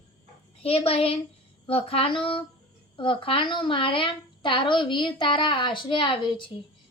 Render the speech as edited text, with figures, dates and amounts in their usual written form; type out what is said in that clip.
હે બહેન, વખાનો વખાનો માર્યા, તારો વીર તારા આશરે આવ્યો છે.